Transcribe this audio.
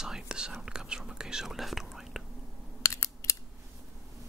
Side the sound comes from. Okay, so left or right?